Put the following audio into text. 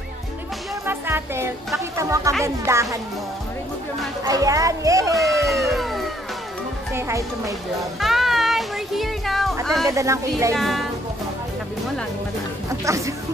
Remove your mask, ate. Pakita mo ang kagandahan mo. Remove your mask. Ayan, yay! Say hi to my vlog. Hi! We're here now. Ate, ang ganda ng kilay mo. Sabi mo, lagi mataas. Ang taas.